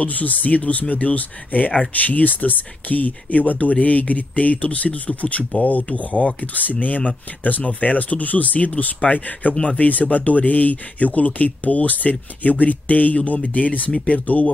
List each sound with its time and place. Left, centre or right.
0.0 s speech: left